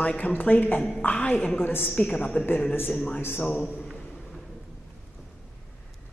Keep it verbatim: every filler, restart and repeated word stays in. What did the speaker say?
My complaint, and I am going to speak about the bitterness in my soul.